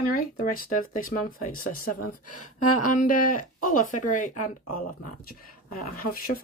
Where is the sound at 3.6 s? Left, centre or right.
Left.